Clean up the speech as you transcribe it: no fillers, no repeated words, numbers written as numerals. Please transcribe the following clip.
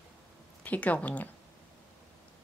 피규어군요.